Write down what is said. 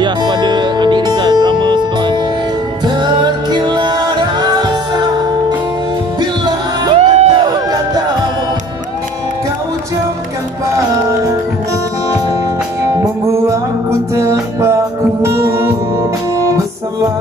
Ya, kepada adik Rizal, drama Sentuhan. Terkilan rasa bila kata-katamu kau ucapkan padaku, membuatku terpaku bersama.